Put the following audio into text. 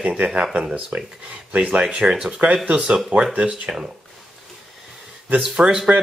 To happen this week. Please like, share, and subscribe to support this channel. This first spread